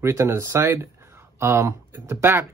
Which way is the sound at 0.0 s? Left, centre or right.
Right.